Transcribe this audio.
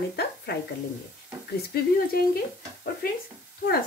तक फ्राई कर लेंगे। क्रिस्पी भी हो जाएंगे और फ्रेंड्स थोड़ा।